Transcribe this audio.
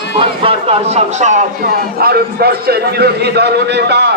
পাঁচবারকার সাংসদ, ভারতবর্ষের বিরোধী দলনেতা।